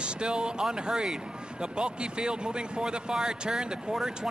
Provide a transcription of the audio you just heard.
Still unhurried. The bulky field moving for the far turn. The quarter,